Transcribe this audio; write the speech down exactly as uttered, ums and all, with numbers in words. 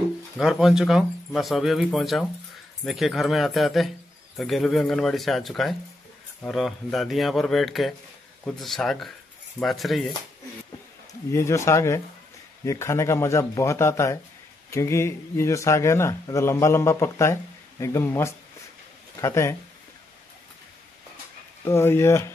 घर पहुंच चुका हूँ, बस अभी अभी पहुंचा हूँ। देखिए घर में आते आते तो गेलू भी आंगनबाड़ी से आ चुका है और दादी यहाँ पर बैठ के कुछ साग बाछ रही है। ये जो साग है ये खाने का मज़ा बहुत आता है, क्योंकि ये जो साग है ना तो लंबा लंबा पकता है, एकदम मस्त खाते हैं। तो ये।